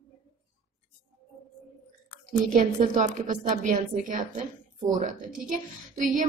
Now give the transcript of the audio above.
ये कैंसिल, तो आपके पास तब भी आंसर क्या आता है, 4 आता है, ठीक है। तो ये।